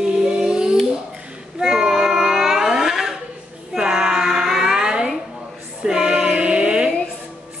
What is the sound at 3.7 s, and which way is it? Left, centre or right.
Child singing, centre.